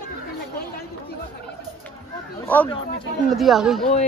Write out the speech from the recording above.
और नदी आ गई।